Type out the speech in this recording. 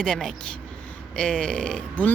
Demek? Bunun